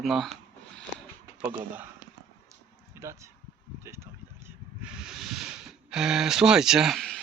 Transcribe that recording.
Ładna pogoda. Widać? Gdzieś tam widać. Słuchajcie.